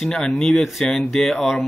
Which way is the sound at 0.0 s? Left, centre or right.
Centre.